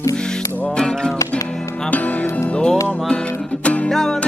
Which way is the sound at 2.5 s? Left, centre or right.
Centre.